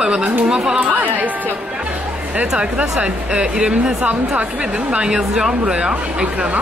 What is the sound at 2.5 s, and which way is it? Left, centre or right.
A woman's voice, right.